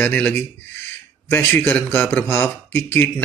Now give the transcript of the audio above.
जाने लगी। वैश्वीकरण का प्रभाव कि।